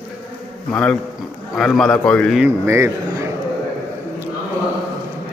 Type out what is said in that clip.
மணல் மாதா கோவிலில் மேல்.